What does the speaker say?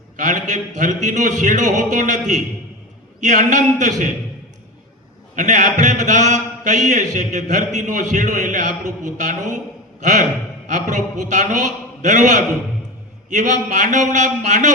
કારણ કે ધરતીનો છેડો હોતો નથી, એ અનંત છે. અને આપણે બધા કહીએ છીએ કે ધરતીનો છેડો એટલે આપણું પોતાનું ઘર, આપણો પોતાનો દરવાજો. એવા માનવના માનવ.